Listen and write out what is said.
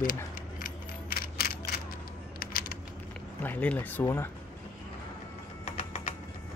Bên này. Lẩy lên lẩy xuống nào.